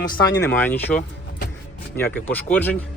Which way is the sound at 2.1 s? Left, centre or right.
Centre.